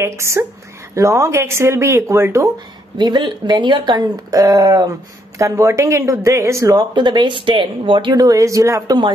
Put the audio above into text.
X, log x will be equal to, we will, when you are converting into this log to the base 10, what you do is you'll have to